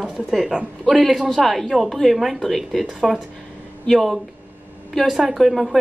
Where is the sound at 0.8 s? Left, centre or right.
Centre.